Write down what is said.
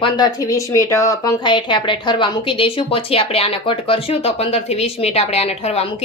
15થી 20 minute પંખા હેઠે આપણે ઠરવા મૂકી દઈશું, પછી આપણે આને કટ કરશું. તો 15થી 20 મિનિટ આપણે આને ઠરવા મૂકી.